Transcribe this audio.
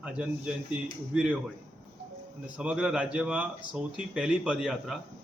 આ જન્મ જયંતિ ઉજવી રહ્યો હોય અને સમગ્ર રાજ્યમાં સૌથી પહેલી પદયાત્રા.